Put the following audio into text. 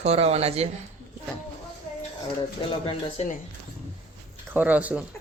ખવડાવવાના છે. આપણે પેલો પેંડો છે ને ખવડાવશું.